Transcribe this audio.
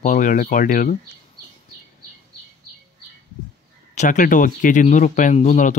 ಒಳ್ಳೆ ಕ್ವಾಲಿಟಿ ಇರೋದು. ಚಾಕ್ಲೇಟ್ ಹೂವು ಕೆಜಿ 100 ರೂಪಾಯಿ 140.